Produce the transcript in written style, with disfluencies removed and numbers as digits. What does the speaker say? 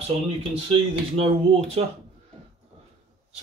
On, you can see there's no water.